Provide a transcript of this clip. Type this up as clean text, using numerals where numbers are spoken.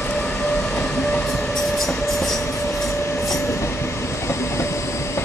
(no speech)